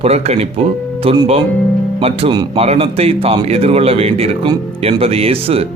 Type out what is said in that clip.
புறக்கணிப்பு, துன்பம் மற்றும் மரணத்தை தாம் எதிர்கொள்ள வேண்டியிருக்கும் என்பதை இயேசு